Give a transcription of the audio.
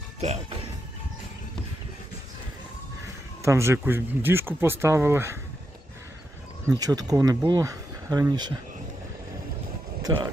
Так. Там вже якусь діжку поставили. Нічого такого не було раніше. Так.